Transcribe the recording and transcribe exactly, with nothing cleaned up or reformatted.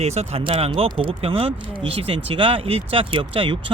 에서 단단한 거 고급형은 네. 이십 센티미터가 일자 기역자 육천.